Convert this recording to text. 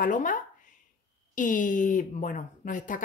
Paloma y bueno, nos está